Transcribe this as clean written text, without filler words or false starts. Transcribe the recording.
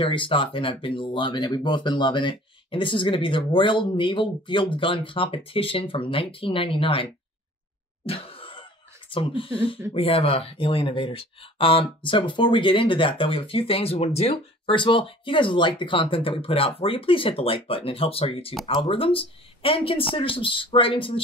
Stuff, and I've been loving it. We've both been loving it. And this is going to be the Royal Naval Field Gun Competition from 1999. So we have alien invaders. So before we get into that, though, we have a few things we want to do. First of all, if you guys like the content that we put out for you, please hit the like button. It helps our YouTube algorithms. And consider subscribing to the